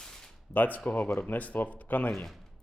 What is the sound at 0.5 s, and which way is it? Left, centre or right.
A man's voice, left.